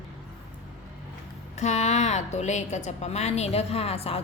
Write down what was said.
ค่ะ ตัวเลขก็จะประมาณนี้เด้อค่ะสาว